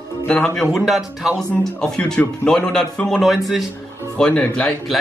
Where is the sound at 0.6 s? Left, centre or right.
Centre.